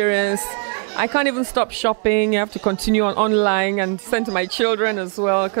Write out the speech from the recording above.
I can't even stop shopping. I have to continue on online and send to my children as well.